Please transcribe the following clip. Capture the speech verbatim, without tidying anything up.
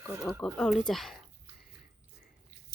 กอบเอากอบเอาเลยจ้ะ